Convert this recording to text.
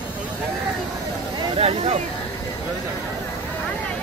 अरे हाजी साहब।